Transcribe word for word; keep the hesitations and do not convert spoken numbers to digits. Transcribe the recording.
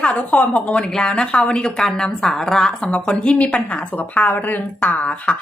ค่ะทุกคนพบกันอีกแล้วนะคะ วันนี้กับการนำสาระสำหรับคนที่มีปัญหาสุขภาพเรื่องตาค่ะ